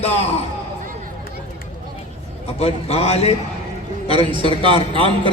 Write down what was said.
आपण का आले? कारण सरकार काम करत.